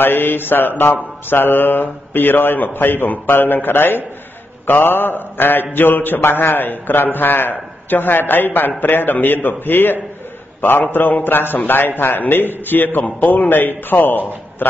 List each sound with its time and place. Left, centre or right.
0.0 s a man's voice: left